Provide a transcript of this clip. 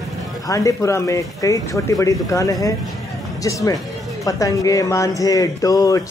हांडीपुरा में कई छोटी बड़ी दुकानें हैं जिसमें पतंगे, मांझे, डोच,